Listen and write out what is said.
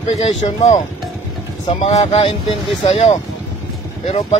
Qualification mo sa makakaintindi sa'yo. Pero pag